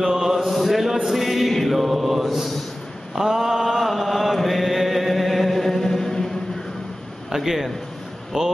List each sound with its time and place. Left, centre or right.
0.0 s chant: centre
1.0 s a sound: centre
3.2 s chant: centre
7.2 s a man's voice: centre
8.3 s speech: centre